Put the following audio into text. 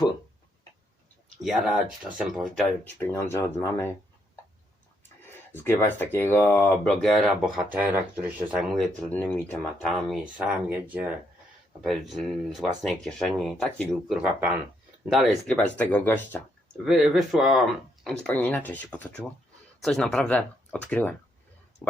Jarać, czasem pożyczać pieniądze od mamy. Zgrywać takiego blogera, bohatera, który się zajmuje trudnymi tematami, sam jedzie z własnej kieszeni. Taki był kurwa plan. Dalej zgrywać tego gościa. Wyszło zupełnie inaczej się potoczyło. Coś naprawdę odkryłem.